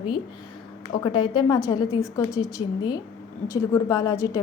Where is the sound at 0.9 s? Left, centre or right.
Centre.